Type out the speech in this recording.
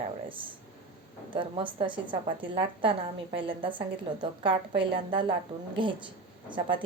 त्यावेळेस. तर मस्त अशी चपाती लाटताना मी पहिल्यांदा सांगितलं होतं, काठ पहिल्यांदा लाटून घ्यायची चपाती.